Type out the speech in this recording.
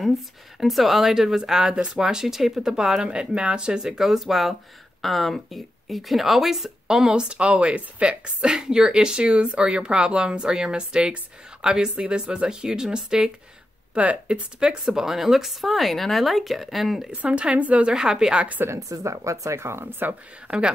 And so all I did was add this washi tape at the bottom. It matches, it goes well. You can always, almost always fix your issues or your problems or your mistakes. Obviously, this was a huge mistake, but it's fixable and it looks fine and I like it. And sometimes those are happy accidents, is that what I call them. So I've got